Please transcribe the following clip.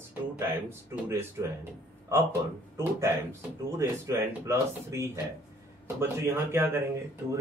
2 times 2 raise to n upon 2 times 2 raise to n plus 3 है। तो बच्चों यहाँ क्या करेंगे, 2।